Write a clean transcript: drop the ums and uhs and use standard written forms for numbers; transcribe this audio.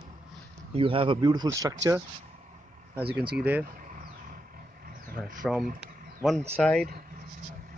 You have a beautiful structure, as you can see there, from one side.